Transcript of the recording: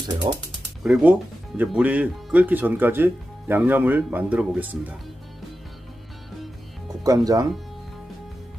주세요. 그리고 이제 물이 끓기 전까지 양념을 만들어 보겠습니다. 국간장,